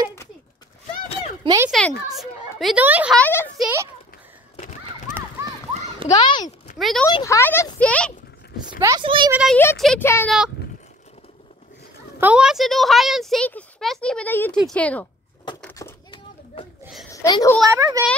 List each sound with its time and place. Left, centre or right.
1.4 s speech: centre
1.7 s speech: centre
3.2 s speech: centre
4.6 s a sound: left
6.0 s speech: centre
6.8 s speech: centre
7.1 s speech: centre
8.5 s speech: centre
9.3 s speech: centre
12.2 s speech: centre
15.6 s a sound: centre
17.1 s a child's voice: centre
17.7 s a child's voice: centre